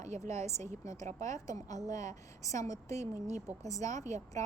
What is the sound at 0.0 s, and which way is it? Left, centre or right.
Speech, left.